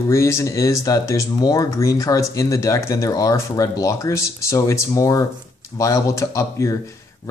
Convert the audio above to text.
The reason is that there's more green cards in the deck than there are for red blockers, so it's more viable to up your